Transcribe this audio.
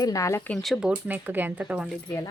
ಇಲ್ಲಿ 4 ಇಂಚು ಬೋಟ್ ನೆಕ್ಗೆ ಅಂತ ತೊಗೊಂಡಿದ್ವಿ ಅಲ್ಲ.